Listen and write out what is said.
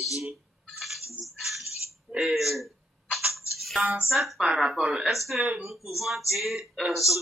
Et dans cette parabole, est-ce que nous pouvons dire ce